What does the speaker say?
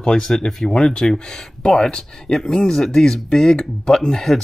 Replace it if you wanted to, but it means that these big buttonhead